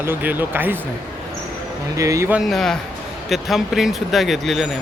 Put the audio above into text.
आलो गेलो काहीच नाही. म्हणजे इवन ते थंब प्रिंटसुद्धा घेतलेलं नाही.